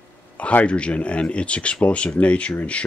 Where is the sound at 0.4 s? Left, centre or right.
Left.